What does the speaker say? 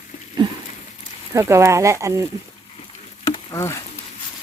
เขาก็ว่าและอัน